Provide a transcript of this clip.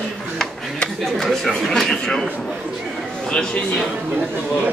Александр Возвращением лунного.